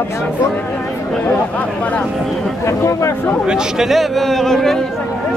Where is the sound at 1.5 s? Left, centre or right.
Centre.